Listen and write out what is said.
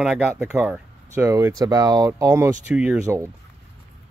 When I got the car. So it's about almost 2 years old.